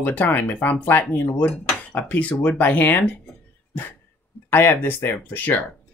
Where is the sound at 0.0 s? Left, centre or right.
Left.